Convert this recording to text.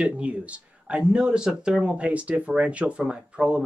Shouldn't use. I noticed a thermal paste differential for my Prolom